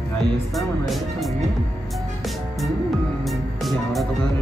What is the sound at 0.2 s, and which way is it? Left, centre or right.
Speech, centre.